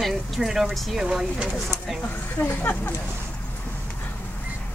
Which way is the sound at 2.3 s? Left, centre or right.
Left.